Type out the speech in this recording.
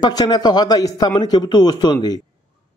విపక్ష నేత హోదా ఇస్తామని చెబుతూ వస్తోంది.